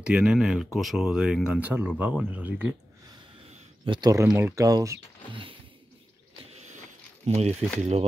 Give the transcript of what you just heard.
Tienen el coso de enganchar los vagones, así que estos remolcados muy difícil los